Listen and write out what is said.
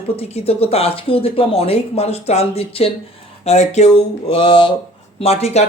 প্রতি কৃতজ্ঞতা। আজকেও দেখলাম অনেক মানুষ ত্রাণ দিচ্ছেন, কেউ মাটি।